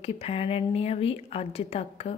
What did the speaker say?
कि फैन इन्ने आ وی اج تک۔